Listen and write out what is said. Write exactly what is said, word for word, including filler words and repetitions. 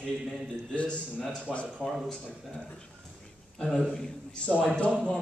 Caveman did this, and that's why the car looks like that. And I, so I don't normally.